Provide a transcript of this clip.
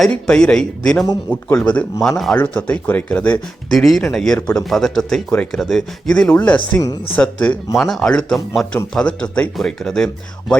நரிப்பயிரை தினமும் உட்கொள்வது மன அழுத்தத்தை குறைக்கிறது. திடீரென ஏற்படும் பதற்றத்தை குறைக்கிறது. இதில் உள்ள சிங் சத்து மன அழுத்தம் மற்றும் பதற்றத்தை குறைக்கிறது.